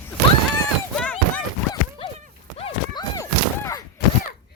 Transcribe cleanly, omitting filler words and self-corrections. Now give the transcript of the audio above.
ไม่